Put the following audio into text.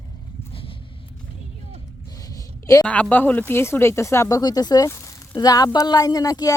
আব্বা হলো পিএস উড়াইতেছে, আব্বা কইতেছে যে আব্বার লাইনে নাকি।